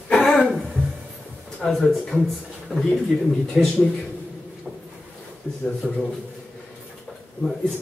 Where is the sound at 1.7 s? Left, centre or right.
Centre.